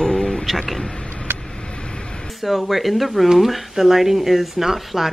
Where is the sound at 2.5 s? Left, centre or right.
Centre.